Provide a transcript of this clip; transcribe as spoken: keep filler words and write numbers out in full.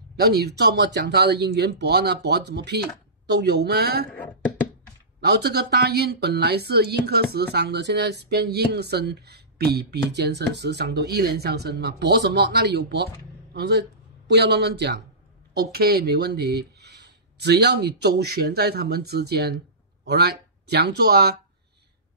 然后你这么讲他的姻缘薄呢？薄怎么屁都有吗？然后这个大运本来是印克食伤的，现在变印生比比肩生食伤都一连相生嘛，搏什么？那里有搏？我说不要乱乱讲，OK 没问题，只要你周旋在他们之间，All right，这样做啊。